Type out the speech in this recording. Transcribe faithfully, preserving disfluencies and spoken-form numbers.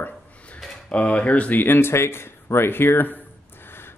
Uh, here's the intake right here.